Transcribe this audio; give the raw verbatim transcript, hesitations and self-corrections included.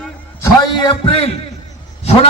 ছয়ই এপ্রিল। সোনা।